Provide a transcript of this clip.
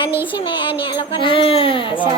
อันนี้ใช่ไหมอันเนี้ยแล้วก็ อ่า ใช่